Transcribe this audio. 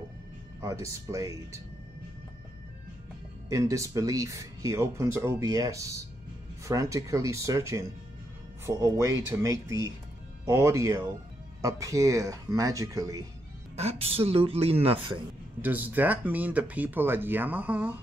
are displayed. In disbelief, he opens OBS, frantically searching for a way to make the audio appear magically. Absolutely nothing. Does that mean the people at Yamaha?